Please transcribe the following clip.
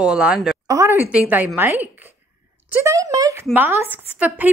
London. I don't think they make. Do they make masks for people?